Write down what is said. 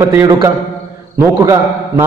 എടുക്കാം. നോക്കുക.